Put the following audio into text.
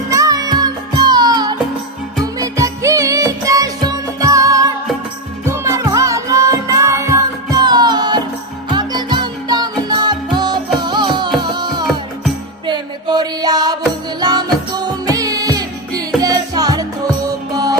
নাই অন্তর, তুমি দেখিতে সুন্দর, তোমার ভালো নাই অন্তর, আগে জানতাম না খবর। প্রেম করিয়া বুঝলাম তুমি কি যে স্বার্থপর।